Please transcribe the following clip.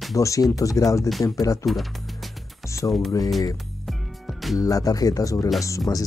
200 grados de temperatura sobre la tarjeta, sobre las más.